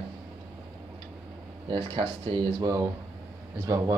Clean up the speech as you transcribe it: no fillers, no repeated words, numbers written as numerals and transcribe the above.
There's Cassidy as well.